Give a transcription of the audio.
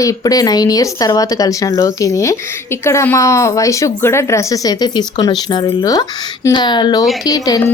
ఇప్పుడే 9 years తర్వాత కలిసిన లోకిని. ఇక్కడ మా వైషుక్ కూడా డ్రెస్సెస్ అయితే తీసుకొని వచ్చినారు వీళ్ళు. ఇంకా లోకి 10